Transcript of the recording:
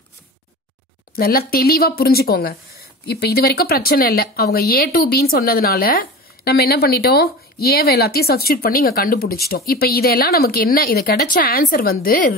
நல்லா தெளிவா புரிஞ்சுக்கோங்க. இப்ப இது வரைக்கும் பிரச்சனை இல்லை. அவங்க ஏ டு பின்னு சொன்னதுனால நம்ம என்ன பண்ணிட்டோம்? ஏவை எல்லாத்தையும் சப்ஸ்டியூட் பண்ணி இங்க கண்டுபிடிச்சிட்டோம். இப்ப இதெல்லாம் நமக்கு என்ன, இதை கிடைச்ச ஆன்சர் வந்து.